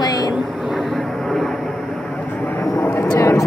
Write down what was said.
Plane. The Toad.